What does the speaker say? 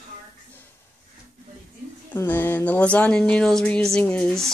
And then the lasagna noodles we're using is